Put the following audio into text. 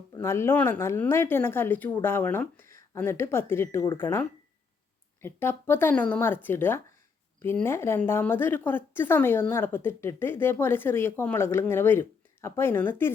നല്ലോണം നന്നായിട്ട് തന്നെ കല്ല് ചൂടാവണം. എന്നിട്ട് പത്തിരി ഇട്ട് കൊടുക്കണം. ഇട്ടപ്പം തന്നെ ഒന്ന് മറിച്ചിടുക. പിന്നെ രണ്ടാമത് ഒരു കുറച്ച് സമയം ഒന്ന് അടപ്പത്തിട്ടിട്ട് ഇതേപോലെ ചെറിയ കൊമളകൾ ഇങ്ങനെ വരും. അപ്പോൾ അതിനൊന്ന്.